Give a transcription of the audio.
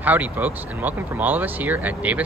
Howdy folks, and welcome from all of us here at Davis